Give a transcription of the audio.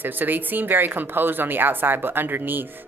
So they seem very composed on the outside, but underneath.